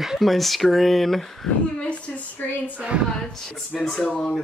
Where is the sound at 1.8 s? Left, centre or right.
Left.